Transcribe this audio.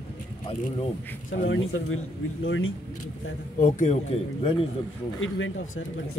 I don't know. Sir, Lorni, sir, will Lorni. Okay. When is the program? It went off, sir. But.